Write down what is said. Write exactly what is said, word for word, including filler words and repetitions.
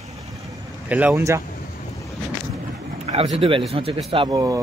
फेला हुन्छ। अब चाहिँ दुई भाइले सोचेको जस्तो अब।